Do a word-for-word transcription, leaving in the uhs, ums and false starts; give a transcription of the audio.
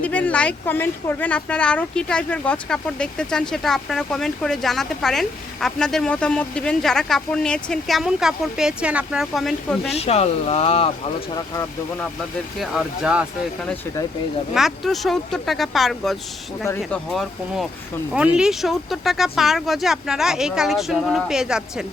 দিবেন, like comment করবেন। আপনারা আরও কি টাইপের গজ কাপড় দেখতে চান সেটা আপনারা কমেন্ট করে জানাতে পারেন, আপনাদের মতামত দিবেন। যারা কাপড় নিয়েছেন কেমন কাপড় পেয়েছেন আপনারা কমেন্ট করবেন। ইনশাআল্লাহ ভালো ছাড়া খারাপ দেবো না আপনাদেরকে, আর যা আছে এখানে সেটাই পেয়ে যাবেন। মাত্র সত্তর টাকা পার গজ, প্রতারিত হওয়ার কোনো অপশন নেই। অনলি সত্তর টাকা পার গজে আপনারা এই কালেকশনগুলো পেয়ে যাচ্ছেন।